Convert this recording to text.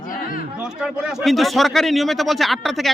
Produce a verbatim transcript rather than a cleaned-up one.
কিন্তু সরকারি নিয়মে তো বলছে আটটা থেকে।